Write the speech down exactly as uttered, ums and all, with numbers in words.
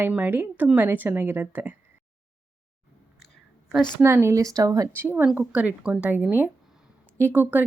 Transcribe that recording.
ಮಾಡಿ, ತುಂಬಾ ಚೆನ್ನಾಗಿರುತ್ತೆ. ಫಸ್ಟ್ ನಾನಿಲ್ಲಿ ಸ್ಟವ್ ಹಚ್ಚಿ ಒಂದು ಕುಕ್ಕರ್ ಇಟ್ಕೊತಾ ಇದ್ದೀನಿ. ಈ ಕುಕ್ಕರ್.